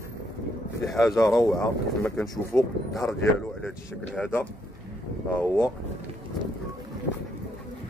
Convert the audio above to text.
شي حاجة روعه كيف ما كنشوفوا الظهر ديالو على هذا الشكل هذا، ها هو.